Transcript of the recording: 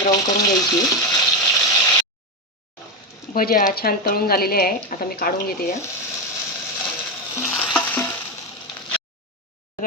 Brown करून घ्यायची. भज्या छान तळून झालेले आहे. आता मी काढून घेते या.